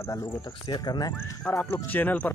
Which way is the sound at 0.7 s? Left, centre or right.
Left.